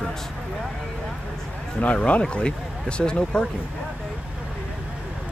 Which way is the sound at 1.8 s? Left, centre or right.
Left.